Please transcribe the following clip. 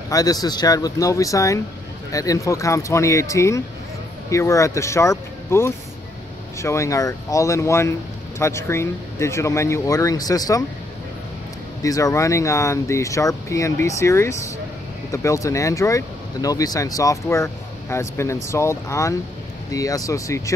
Hi, this is Chad with NoviSign at InfoComm 2018. Here we're at the Sharp booth showing our all-in-one touchscreen digital menu ordering system. These are running on the Sharp PNB series with the built-in Android. The NoviSign software has been installed on the SoC chip.